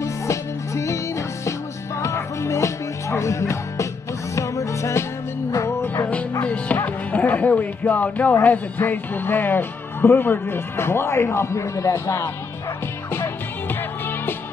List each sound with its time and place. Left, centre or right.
0.0 s music: left
6.4 s music: centre
8.5 s speech: left
13.1 s music: left